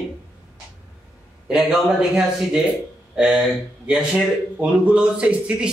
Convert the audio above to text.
এর আগে আমরা দেখে আসছি যে গ্যাসের অণুগুলো হচ্ছে স্থিতিশীল।